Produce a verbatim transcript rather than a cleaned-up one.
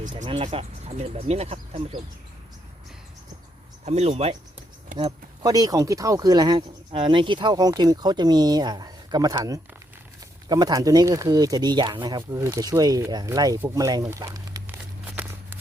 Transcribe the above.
จากนั้นเราก็ทำเป็นแบบนี้นะครับท่านผู้ชม ทำเป็นหลุมไว้ นะครับข้อดีของขี้เถ้าคืออะไรฮะเอ่อในขี้เถ้าเขาจะมีเขาจะมีอ่ากำมะถัน กำมะถันตัวนี้ก็คือจะดีอย่างนะครับ ก็คือจะช่วยเอ่อไล่พวกแมลงต่าง